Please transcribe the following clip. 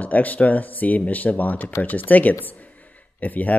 extra. See Ms. Siobhan to purchase tickets. If you have